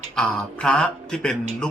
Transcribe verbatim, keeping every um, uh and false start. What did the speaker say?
อ่าพระที่เป็นรูป